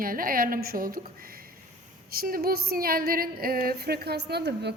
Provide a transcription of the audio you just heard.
Ayarlamış olduk. Şimdi bu sinyallerin frekansına da bir